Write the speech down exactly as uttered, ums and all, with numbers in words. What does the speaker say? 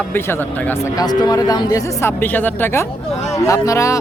ছাব্বিশ হাজার টাকা। আচ্ছা, কাস্টমারের দাম দিয়েছে ছাব্বিশ হাজার টাকা। আপনারা।